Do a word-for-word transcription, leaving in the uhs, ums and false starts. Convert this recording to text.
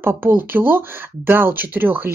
По полкило дал четырех.